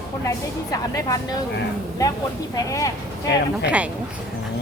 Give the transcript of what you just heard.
คนไหนได้ที่สามได้1,000แล้วคนที่แพ้แช่ น้ำแข็ง